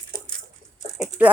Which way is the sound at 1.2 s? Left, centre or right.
Centre.